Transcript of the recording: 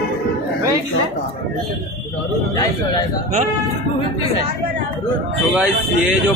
तो गाइस ये जो।